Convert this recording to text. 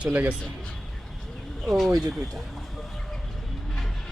চলে গেছে, ওই যে দুইটা।